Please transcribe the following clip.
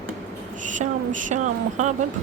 Sham sham.